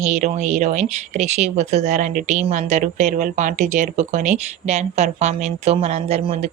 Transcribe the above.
Hero heroine Rishi Vasudhara and team అందరూ farewell party జరుపుకొని dance పర్ఫార్మెన్స్తో మనందరి ముందుకు.